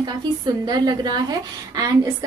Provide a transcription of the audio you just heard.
काफी सुंदर लग रहा है एंड इसका।